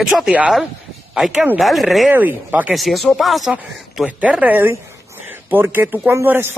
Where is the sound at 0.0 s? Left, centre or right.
Centre.